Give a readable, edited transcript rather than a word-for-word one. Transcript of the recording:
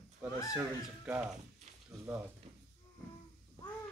But as servants of God, through love.